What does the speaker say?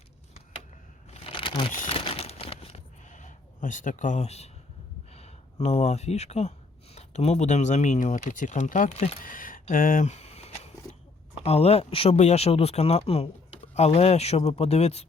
Ось. Ось така ось нова фішка. Тому будемо замінювати ці контакти. Але щоб я ще ну, але щоб подивитися.